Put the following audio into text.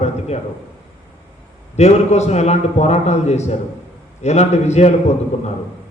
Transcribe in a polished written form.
బ్రతికారు, దేవుని కోసం ఎలాంటి పోరాటాలు చేశారు, ఎలాంటి విజయాలు పొందుకున్నారు.